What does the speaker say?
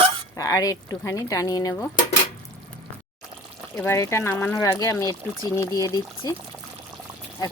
আর একটুখানি টানিয়ে নেব। এবার এটা নামানোর আগে আমি একটু চিনি দিয়ে দিচ্ছি।